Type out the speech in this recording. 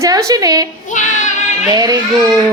આવશે ને? Very good.